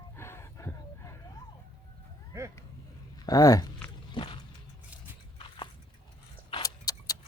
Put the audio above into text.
ไป